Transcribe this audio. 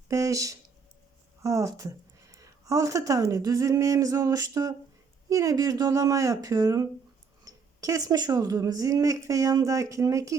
5, 6. 6 tane düz ilmeğimiz oluştu. Yine bir dolama yapıyorum. Kesmiş olduğumuz ilmek ve yanındaki ilmek.